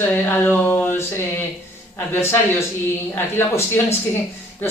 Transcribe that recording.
A los adversarios. Y aquí la cuestión es que los